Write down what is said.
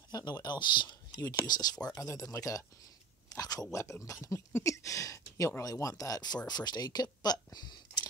I don't know what else you would use this for other than like a actual weapon, but I mean, you don't really want that for a first aid kit, but.